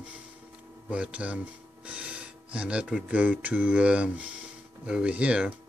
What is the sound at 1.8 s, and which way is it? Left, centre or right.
Gasp, centre.